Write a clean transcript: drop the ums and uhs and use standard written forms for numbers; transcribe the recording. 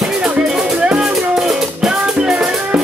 Mira que cumpleaños también.